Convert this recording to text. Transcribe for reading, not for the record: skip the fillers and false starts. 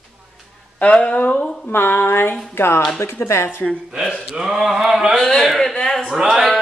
Oh my God, look at the bathroom. That's right there. Look at that. Right.